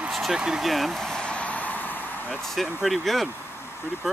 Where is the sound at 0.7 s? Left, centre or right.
Centre; by 2.4 s left.